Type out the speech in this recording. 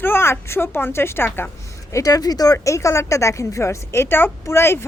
850 টাকা। এটার ভিতর এই কালারটা দেখেন ভিউয়ার্স, এটাও পুরাই।